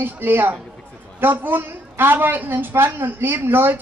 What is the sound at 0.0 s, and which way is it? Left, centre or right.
A woman's voice, right.